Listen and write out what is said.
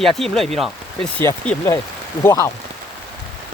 ยทีมเลยพี่น้อง เป็นเสี่ยทีมเลย ว้าว